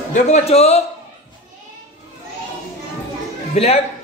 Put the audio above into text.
देखो बच्चों, ब्लैक।